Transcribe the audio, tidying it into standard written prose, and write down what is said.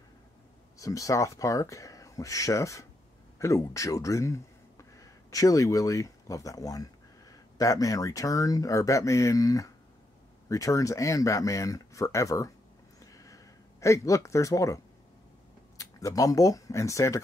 Some South Park with Chef. Hello, children. Chilly Willy. Love that one. Batman Return, or Batman Returns and Batman Forever. Hey, look, there's Waldo. The Bumble and Santa